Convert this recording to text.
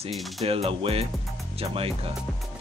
In De La Warr, Jamaica.